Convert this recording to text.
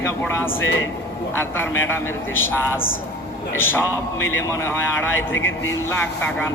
লেখাপড়া আছে আর তার ম্যাডামের যে সাজ, সব মিলে মনে হয় 2.5 থেকে 3 লাখ টাকা।